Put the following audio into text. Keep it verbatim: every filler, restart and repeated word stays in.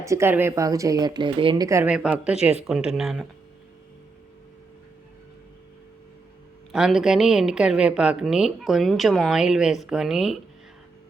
పచ్చి కరివేపాకు చేయట్లేదు, ఎండు కరివేపాకుతో చేసుకుంటున్నాను. అందుకని ఎండు కరివేపాకుని కొంచెం ఆయిల్ వేసుకొని.